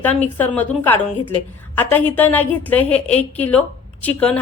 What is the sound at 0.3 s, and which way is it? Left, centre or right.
A woman's voice, centre.